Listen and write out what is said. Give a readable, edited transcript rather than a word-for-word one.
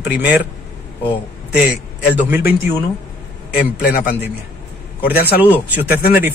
Primer o de el 2021 en plena pandemia. Cordial saludo. Si usted es.